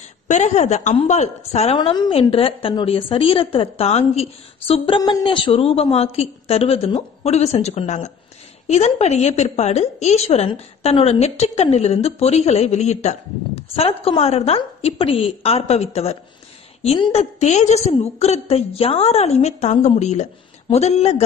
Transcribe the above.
பிறகு அதை அம்பாள் சரவணம் என்ற தன்னுடைய சரீரத்துல தாங்கி சுப்பிரமணிய ஸ்வரூபமாக்கி தருவதுன்னு முடிவு செஞ்சு கொண்டாங்க. இதன்படியே பிற்பாடு ஈஸ்வரன் தன்னோட நெற்றிக்கண்ணிலிருந்து பொறிகளை வெளியிட்டார். சனத்குமாரர் தான் இப்படி ஆர்ப்பவித்தவர். இந்த தேஜஸின் உக்கிரத்தை யாராலையுமே தாங்க முடியல. முதல்ல.